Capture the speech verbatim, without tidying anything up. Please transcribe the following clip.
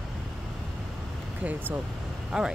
Okay, so, all right.